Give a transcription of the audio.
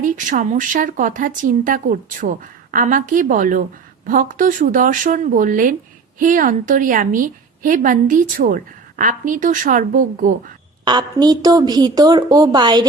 সমস্যার কথা চিন্তা করছো, আমাকে বলো। ভক্ত সুদর্শন বললেন, হে অন্তর্যামী, হে বন্দিছোড়, আপনি তো সর্বজ্ঞ, আপনি তো ভিতর ও বাইরে।